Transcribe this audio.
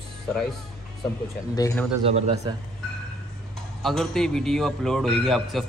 Rice सब कुछ है। देखने में तो ज़बरदस्त है। अगर तो ये वीडियो अपलोड होएगी आपसे।